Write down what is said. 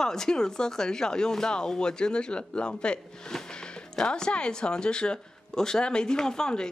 宝金乳色很少用到，我真的是浪费。然后下一层就是我实在没地方放这。